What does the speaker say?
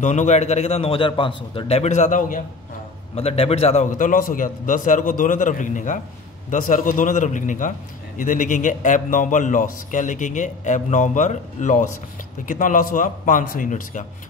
दोनों को ऐड करेंगे तो 9,500, तो डेबिट ज़्यादा हो गया, मतलब डेबिट ज़्यादा हो गया तो लॉस हो गया। तो 10,000 को दोनों तरफ लिखने का, 10,000 को दोनों तरफ लिखने का, इधर लिखेंगे एबनॉर्मल लॉस। क्या लिखेंगे? Abnormal loss. तो कितना लॉस हुआ? 500 यूनिट्स का।